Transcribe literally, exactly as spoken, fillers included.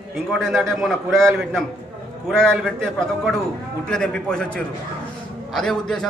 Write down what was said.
ఇంకోటి ఏంటంటే మొన్న కూరగాయలు పెట్టినాం. కూరగాయలు పెడితే ప్రతి ఒక్కడు ఉట్టిగా తెంపి పోసి వచ్చారు. అదే ఉద్దేశం.